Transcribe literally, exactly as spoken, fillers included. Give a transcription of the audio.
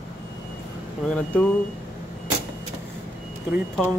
We're gonna do three pumps.